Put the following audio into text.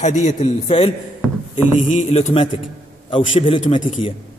احادية الفعل اللي هي الاوتوماتيك أو شبه الاوتوماتيكيه.